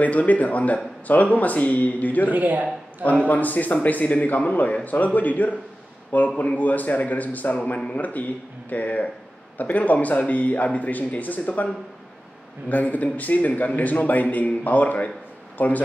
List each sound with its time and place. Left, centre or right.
0.0 s a man's voice: left
2.3 s a man's voice: right
3.0 s a man's voice: left